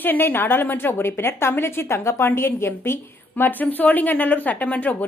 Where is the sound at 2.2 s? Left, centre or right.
Left.